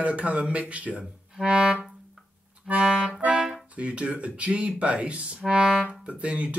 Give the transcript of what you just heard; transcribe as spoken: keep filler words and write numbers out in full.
A kind of a mixture. So you do a G bass, but then you do